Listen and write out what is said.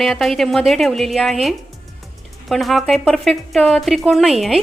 आता इथे मध्ये ठेवलेली आहे, पण हा काही परफेक्ट त्रिकोण नाही आहे.